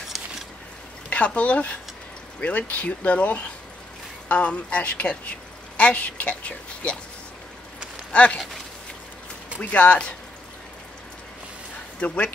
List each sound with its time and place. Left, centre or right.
1.1 s a woman's voice: left
8.1 s speech: left
9.6 s a woman's voice: left